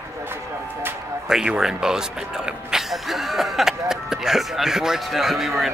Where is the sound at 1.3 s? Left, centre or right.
Centre.